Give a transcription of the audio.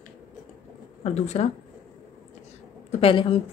और दूसरा। तो पहले हम